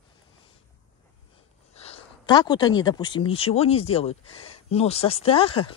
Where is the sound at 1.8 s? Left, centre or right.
Centre.